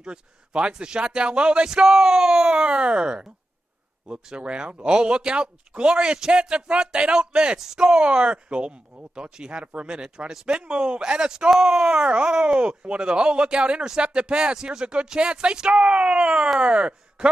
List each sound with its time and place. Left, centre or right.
0.0 s speech: right
1.7 s speech: centre
2.5 s speech: right
8.0 s speech: right; by 11.9 s centre
11.9 s speech: right